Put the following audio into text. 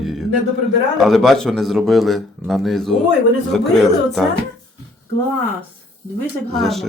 Не доприбирали. Але бач, вони зробили на низу. Ой, вони зробили оце? Закрили, так. Клас. Дивись, як гарно.